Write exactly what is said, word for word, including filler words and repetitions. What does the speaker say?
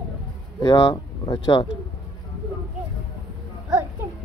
Ya Rachad.